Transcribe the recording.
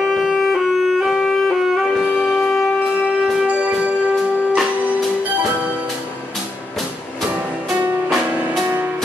(no speech)